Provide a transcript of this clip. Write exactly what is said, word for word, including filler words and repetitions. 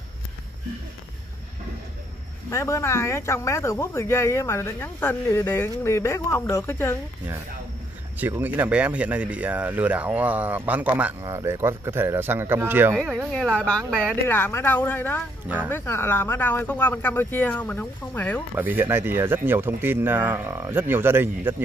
Mấy bữa nay á, trong bé từ phút từ giây mà nhắn tin thì điện thì bé cũng không được hết trơn. Yeah. Chị có nghĩ là bé hiện nay thì bị lừa đảo bán qua mạng để có có thể là sang Campuchia không? Nghĩ là có nghe lời bạn bè đi làm ở đâu thôi đó, yeah. Không biết là làm ở đâu hay có qua bên Campuchia không, mình không không hiểu. Bởi vì hiện nay thì rất nhiều thông tin, rất nhiều gia đình, rất nhiều.